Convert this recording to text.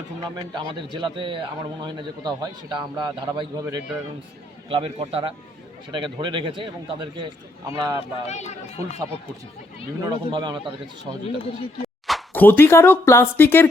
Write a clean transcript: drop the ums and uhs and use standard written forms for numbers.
Tournament আমাদের জেলাতে আমার মনে হয় না যে কোথাও হয়, সেটা আমরা ধারাবাহিকভাবে রেড ড্রাগনস ক্লাবের কর্তারা সেটাকে ধরে রেখেছে এবং তাদেরকে আমরা ফুল সাপোর্ট করছি, বিভিন্ন রকমভাবে আমরা তাদেরকে সহযোগিতা করছি। ক্ষতিকারক প্লাস্টিকের।